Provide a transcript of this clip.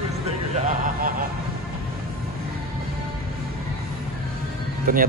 Ternyata.